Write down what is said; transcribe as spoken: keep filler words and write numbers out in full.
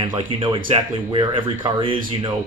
Like, you know exactly where every car is, you know.